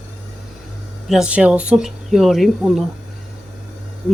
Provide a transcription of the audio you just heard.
Biraz şey olsun, yoğurayım onu.